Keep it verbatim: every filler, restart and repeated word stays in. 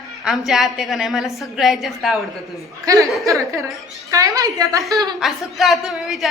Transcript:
आमच्या आत्या का नाही मला सगळ्यात जास्त आवडतं तुम्ही. खरं खरं खरं, काय माहिती आता. असं का तुम्ही विचार.